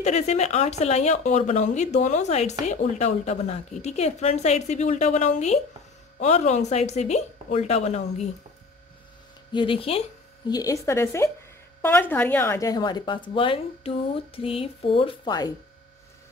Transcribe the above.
तरह से मैं 8 सिलाइयाँ और बनाऊंगी दोनों साइड से उल्टा उल्टा बना के, ठीक है। फ्रंट साइड से भी उल्टा बनाऊंगी और रॉन्ग साइड से भी उल्टा बनाऊंगी। ये देखिए, ये इस तरह से 5 धारियाँ आ जाए हमारे पास, 1 2 3 4 5।